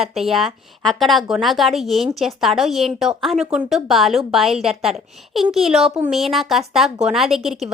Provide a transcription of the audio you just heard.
అత్తయ్య, అక్కడ గుణగాడు ఏం చేస్తాడో ఏంటో అనుకుంటూ బాలు బయలుదేరతాడు. ఇంక ఈలోపు మీనా కాస్త గుణ దగ్గరికి.